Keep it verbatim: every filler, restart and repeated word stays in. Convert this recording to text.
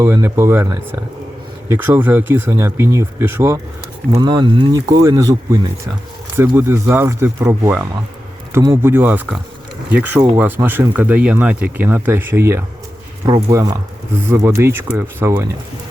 Не повернеться. Якщо вже окислення пінів пішло, воно ніколи не зупиниться. Це буде завжди проблема. Тому, будь ласка, якщо у вас машинка дає натяки на те, що є проблема з водичкою в салоні,